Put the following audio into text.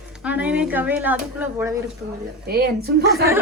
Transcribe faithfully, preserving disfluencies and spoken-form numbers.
ஆனா எனக்கு அவையில அதுக்குள்ள போட விருப்பம் இல்லை. ஏன் சும்மா.